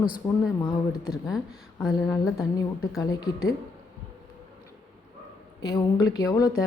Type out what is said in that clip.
3 spoon மாவு எடுத்திருக்கேன். அதில் நல்லா தண்ணி விட்டு கலக்கிட்டு உங்களுக்கு எவ்வளோ தேவை.